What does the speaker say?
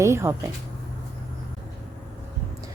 হবে।